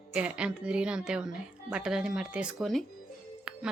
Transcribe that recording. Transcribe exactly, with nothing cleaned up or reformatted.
ఎంత తిరిగినా అంతే ఉన్నాయి. బట్టలన్నీ మడతేసుకొని.